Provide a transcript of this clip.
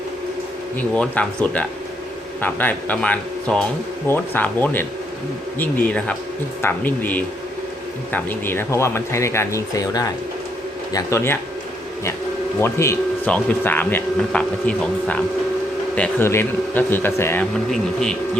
ยิ่งโวลต์ต่ำสุดอะ ปรับได้ประมาณ 2 โวลต์ 3 โวลต์เนี่ย ยิ่งดีนะครับ ยิ่งต่ำยิ่งดี ยิ่งต่ำยิ่งดีนะ เพราะว่ามันใช้ในการยิงเซลล์ได้ อย่างตัวเนี้ย เนี่ยโวลต์ที่ 2.3 เนี่ย มันปรับไปที่ 2.3 แต่ current ก็คือกระแสมันวิ่งอยู่ที่